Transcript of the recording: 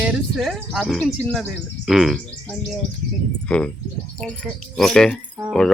பெருசு, அதுக்கும் சின்னது இது. ம். மஞ்சள். ம். ஓகே. ஓகே.